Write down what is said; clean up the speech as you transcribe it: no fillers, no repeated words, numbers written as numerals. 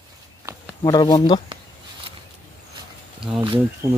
Motor বন্ধ।